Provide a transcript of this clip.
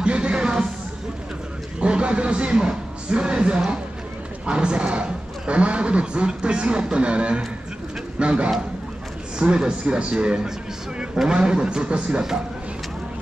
言ってくれます。告白のシーンもすごいですよ。あのさ、お前のことずっと好きだったんだよね。なんか全て好きだし、お前のことずっと好きだった。